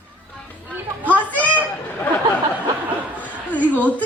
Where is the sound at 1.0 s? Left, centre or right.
Centre.